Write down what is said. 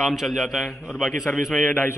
काम चल जाता है। और बाकी सर्विस में ये 250।